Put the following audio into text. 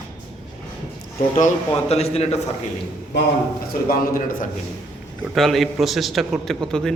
Total 45 দিন একটা circling, 52, sorry 52 দিন একটা সার্কেলিং। টোটাল এই প্রসেসটা করতে কতদিন?